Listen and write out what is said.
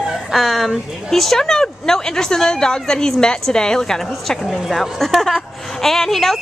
He's shown no interest in the dogs that he's met today. Look at him, he's checking things out. And he knows